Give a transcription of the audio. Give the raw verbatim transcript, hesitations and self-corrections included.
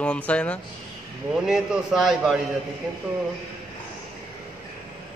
মন চায় না? মনে তো চাই বাড়ি যেতে, কিন্তু।